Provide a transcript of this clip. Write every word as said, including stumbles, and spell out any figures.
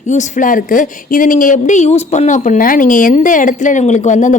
யூஸ்ஃபுல்லாக இருக்குது. இதை நீங்கள் எப்படி யூஸ் பண்ணணும் அப்படின்னா, நீங்கள் எந்த இடத்துல உங்களுக்கு வந்து அந்த